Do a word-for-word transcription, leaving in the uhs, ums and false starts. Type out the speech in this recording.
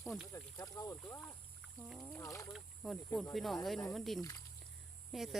มันก็จะชับเข้าตัว เอาแล้วเบิ่ง พุ่นพุ่นพี่น้องเอ้ยหนูมันดิน แม่เส